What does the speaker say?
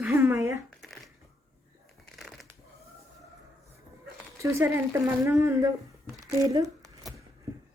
అమ్మయ్య, చూసారా ఎంత మందంగా ఉందో వీలు.